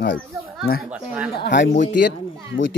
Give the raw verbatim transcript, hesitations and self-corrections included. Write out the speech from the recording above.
ហើយណា។ ហើយមួយទៀតមួយ។